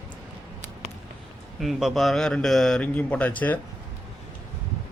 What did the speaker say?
இப்போ பாருங்கள், ரெண்டு ரிங்கையும் போட்டாச்சு.